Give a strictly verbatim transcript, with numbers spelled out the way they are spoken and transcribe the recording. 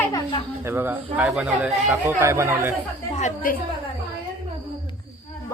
हे बघा काय बनवलंय, दाखव काय बनवलंय. भात दे.